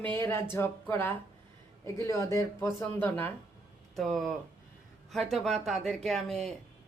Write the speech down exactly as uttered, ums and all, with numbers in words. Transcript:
মেয়েরা জব করা এগুলি ওদের পছন্দ না, তো হয়তোবা তাদেরকে আমি।